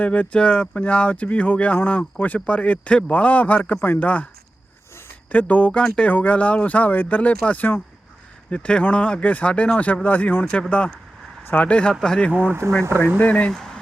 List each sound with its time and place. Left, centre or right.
0.0 s speech: left
3.8 s a man's voice: left
4.0 s speech: left
5.3 s speech: left
10.4 s speech: centre
11.4 s speech: left
11.7 s speech: centre
13.1 s speech: left
13.5 s speech: centre